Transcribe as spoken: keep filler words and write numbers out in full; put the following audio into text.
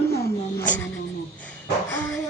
No, no, no, no, no, no.